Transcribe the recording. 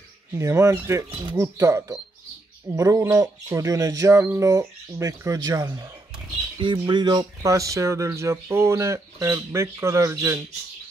Diamante guttato, bruno, codione giallo, becco giallo. Ibrido passero del Giappone per becco d'argento.